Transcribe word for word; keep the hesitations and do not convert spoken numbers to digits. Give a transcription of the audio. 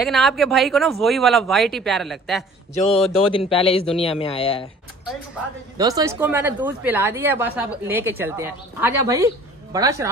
लेकिन आपके भाई को ना वही वाला वाइट ही प्यारा लगता है जो दो दिन पहले इस दुनिया में आया है। दोस्तों इसको मैंने दूध पिला दिया है, बस अब लेके चलते हैं। आजा भाई, बड़ा शराब।